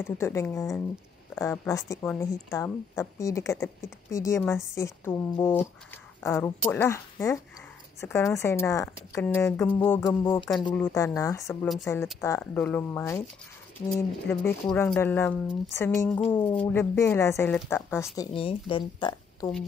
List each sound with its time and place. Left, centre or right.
0.0 s speech: centre